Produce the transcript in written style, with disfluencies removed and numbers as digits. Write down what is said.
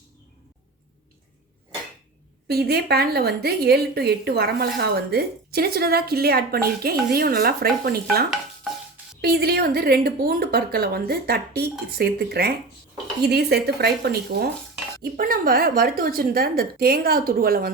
இப்போ இதே பேனில் வந்து 7 to 8 வரமிளகா வந்து சின்ன சின்னதாக கிள்ளி ஆட் பண்ணியிருக்கேன். இதையும் நல்லா ஃப்ரை பண்ணிக்கலாம். இப்போ இதுலேயே வந்து 2 பூண்டு பற்களை வந்து தட்டி சேர்த்துக்கிறேன். இதையும் சேர்த்து ஃப்ரை பண்ணிக்குவோம். இப்போ நம்ம வறுத்து வச்சுருந்த இந்த தேங்காய் துருவலை.